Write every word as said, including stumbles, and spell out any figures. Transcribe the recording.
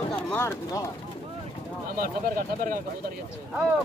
मार। सबर कर सबर कर कबूतर ये।